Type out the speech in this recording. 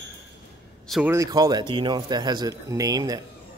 So what do they call that? Do you know if that has a name that?